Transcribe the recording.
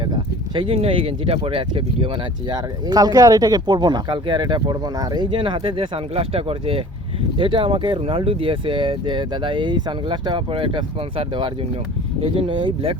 সেই জন্য এই গেঞ্জিটা পরে আজকে ভিডিও বানাচ্ছি। আর কালকে আর এটাকে পরবো না। কালকে আর এটা পরবো না। আর এই যে হাতে যে সানগ্লাসটা করছে, এটা আমাকে রোনাল্ডো দিয়েছে যে দাদা এই সানগ্লাসটা পরে একটা স্পন্সর দেওয়ার জন্য। এই জন্য এই ব্ল্যাক।